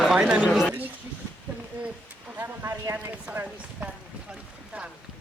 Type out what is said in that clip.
Fajna. Tam Marianek z walizkami. Tam.